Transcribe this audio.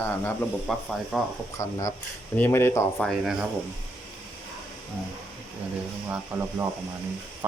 นะครับ ระบบปลั๊กไฟก็ครบครันนะครับอันนี้ไม่ได้ต่อไฟนะครับผม เดี๋ยวข้างล่างก็รอบๆประมาณนี้